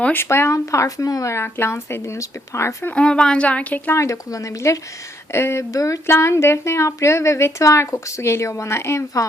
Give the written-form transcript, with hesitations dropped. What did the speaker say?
Hoş, bayan parfümü olarak lanse edilmiş bir parfüm ama bence erkekler de kullanabilir. Böğürtlen, defne yaprağı ve vetiver kokusu geliyor bana en fazla.